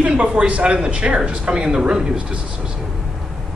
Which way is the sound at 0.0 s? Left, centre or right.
Right.